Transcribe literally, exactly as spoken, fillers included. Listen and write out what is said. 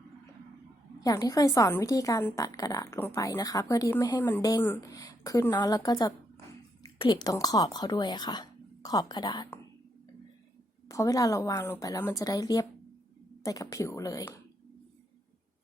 อย่างที่เคยสอนวิธีการตัดกระดาษลงไปนะคะ เพื่อที่ไม่ให้มันเด้งขึ้นเนาะแล้วก็จะ คลิปตรงขอบเขาด้วยอะค่ะ ขอบกระดาษ เพราะเวลาเราวางลงไปแล้วมันจะได้เรียบ ไปกับผิวเลย